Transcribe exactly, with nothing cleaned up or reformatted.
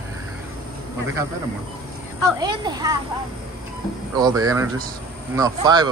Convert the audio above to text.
Well, they have Venomoth. Oh, and they have um, All the energies. No, five.